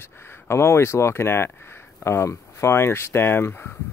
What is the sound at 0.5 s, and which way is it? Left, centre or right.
Speech, left.